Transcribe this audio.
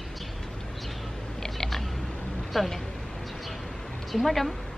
Yani böyle. Umarım.